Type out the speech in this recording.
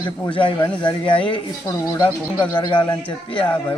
పూజ ఇవన్నీ జరిగాయి. ఇప్పుడు కూడా కుంగ జరగాలని చెప్పి ఆ.